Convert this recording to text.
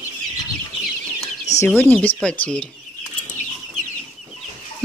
Сегодня без потерь.